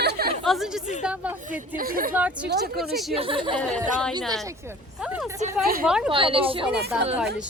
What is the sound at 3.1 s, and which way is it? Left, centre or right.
Speech, centre.